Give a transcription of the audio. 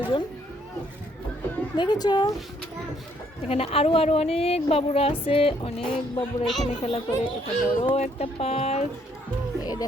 দুজন, দেখেছো? এখানে আরো আরো অনেক বাবুরা আছে, অনেক বাবুরা এখানে খেলা করে। এটা বড় একটা পার্ক। এই।